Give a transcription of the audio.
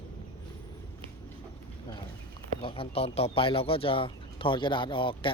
ขั้นตอนต่อไปเราก็จะถอดกระดาษออกแกะ